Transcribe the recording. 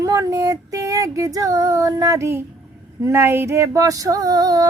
মনেতে একজন নারী নাই রে বস।